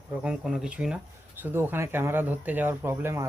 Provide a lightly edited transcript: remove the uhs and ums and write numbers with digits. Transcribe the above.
ওরকম কোনো কিছুই না, শুধু ওখানে ক্যামেরা ধরতে যাওয়ার প্রবলেম।